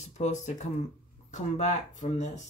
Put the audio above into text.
Supposed to come back from this.